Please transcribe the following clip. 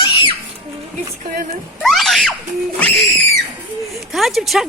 Geç koyalım. Tacım çak.